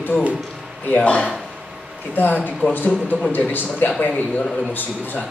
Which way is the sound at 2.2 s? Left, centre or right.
Left.